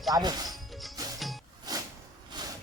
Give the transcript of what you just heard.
चालेल.